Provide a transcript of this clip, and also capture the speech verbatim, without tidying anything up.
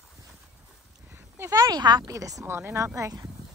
They're very happy this morning, aren't they?